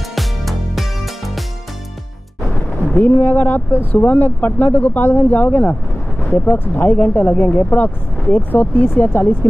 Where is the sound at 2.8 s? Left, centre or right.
Left.